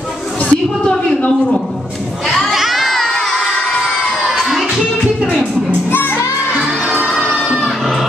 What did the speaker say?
Всі готові на урок? Не чую підтримки.